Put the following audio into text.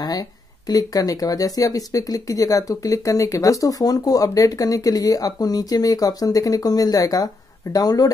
है। क्लिक करने के बाद जैसे आप इस पे क्लिक कीजिएगा तो क्लिक करने के बाद दोस्तों फोन को अपडेट करने के लिए आपको नीचे में एक ऑप्शन देखने को मिल जाएगा डाउनलोड।